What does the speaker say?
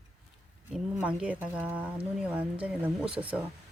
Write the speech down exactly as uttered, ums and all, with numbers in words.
잇몸 만개에다가 눈이 완전히 너무 웃어서.